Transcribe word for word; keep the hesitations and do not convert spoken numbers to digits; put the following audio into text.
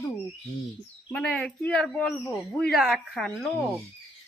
হুম। মানে কি আর বলবো, বুইড়া একখান লোক।